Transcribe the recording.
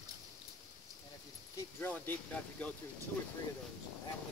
And if you keep drilling deep enough, you go through 2 or 3 of those. That one.